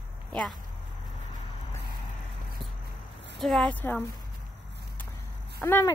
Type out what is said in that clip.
Yeah. So guys, I'm at my